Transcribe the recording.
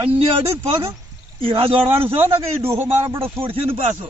અન્ય અડે પગ એવા દોડવાનું છે ને કે એ ડોહો મારા બેટો છોડશે ને પાછો.